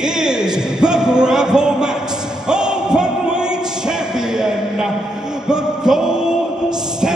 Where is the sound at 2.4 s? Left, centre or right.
Centre.